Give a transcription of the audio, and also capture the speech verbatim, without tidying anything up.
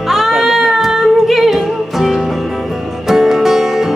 I'm guilty.